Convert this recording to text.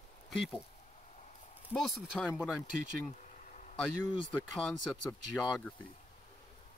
People. Most of the time when I'm teaching, I use the concepts of geography.